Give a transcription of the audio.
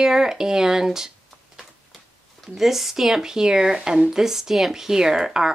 Here and this stamp here and this stamp here are